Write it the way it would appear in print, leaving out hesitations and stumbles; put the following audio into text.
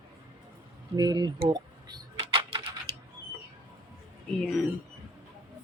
Nail hooks. Ayan.